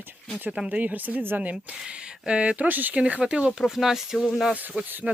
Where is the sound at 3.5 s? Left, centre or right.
Centre.